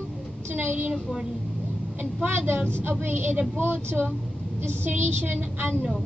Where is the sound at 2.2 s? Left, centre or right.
Right.